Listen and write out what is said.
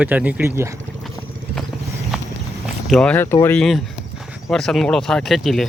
બચ્ચા નીકળી ગયા. જો હે તો વળી વરસાદ મોડો થાય, ખેંચી લે.